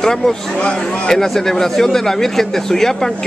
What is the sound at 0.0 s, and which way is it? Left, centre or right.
A man's voice, centre.